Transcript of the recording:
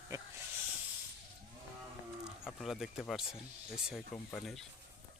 আপনারা দেখতে পাচ্ছেন এসিআই কোম্পানির।